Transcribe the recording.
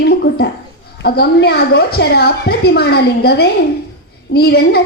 ಮುಕುಟ ಅಗಮ್ಯ ಗೋಚರ ಅಪ್ರತಿಮಾಣ ಲಿಂಗವೇ, ನೀವೆನ್ನ.